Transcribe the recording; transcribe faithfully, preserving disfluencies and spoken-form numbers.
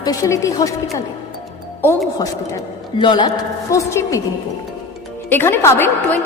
Speciality হসপিটালে। ওম hospital, ললাট, পশ্চিম মেদিনীপুর। এখানে পাবেন টোয়েন্টি।